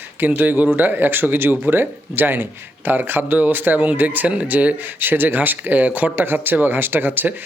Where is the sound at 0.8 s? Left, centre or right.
Right.